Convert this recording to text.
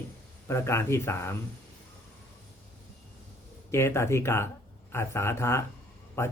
ประการที่สาม เจตทิกะอัสสาทะ